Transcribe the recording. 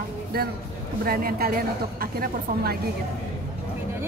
Dan keberanian kalian untuk akhirnya perform lagi gitu. Bedanya.